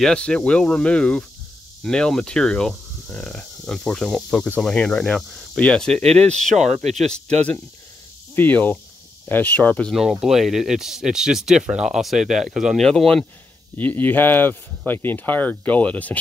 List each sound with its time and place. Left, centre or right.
0.0 s speech: centre
3.1 s speech: centre
5.3 s cricket: centre
5.6 s speech: centre
8.4 s speech: left
10.2 s speech: centre
12.8 s speech: centre
13.7 s speech: left